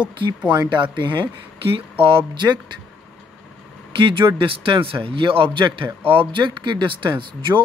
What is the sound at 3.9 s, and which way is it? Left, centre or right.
Speech, right.